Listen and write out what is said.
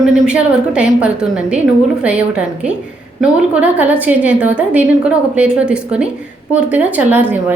2 నిమిషాల వరకు టైం పడుతుందండి నువ్వులు ఫ్రై అవ్వడానికి. నువ్వులు కూడా కలర్ చేంజ్ అయిన తర్వాత దీనిని కూడా ఒక ప్లేట్లో తీసుకొని పూర్తిగా చల్లారనివ్వాలి.